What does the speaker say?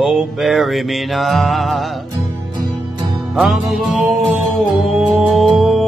Oh, bury me not on the